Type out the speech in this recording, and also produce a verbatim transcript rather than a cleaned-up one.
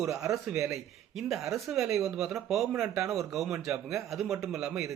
ஒரு அரசு வேலை. இந்த அரசு வேலை வந்து பார்த்தோன்னா பெர்மனண்ட்டான ஒரு கவர்மெண்ட் ஜாப்புங்க. அது மட்டும் இல்லாமல் இது.